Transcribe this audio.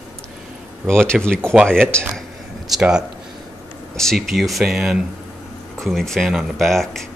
Relatively quiet. It's got a CPU fan, cooling fan on the back.